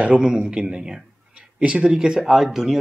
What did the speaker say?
शहरों में मुमकिन नहीं है। इसी तरीके से आज दुनिया।